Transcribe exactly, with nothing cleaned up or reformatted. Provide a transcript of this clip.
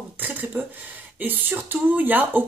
Très très peu. Et surtout, il n'y a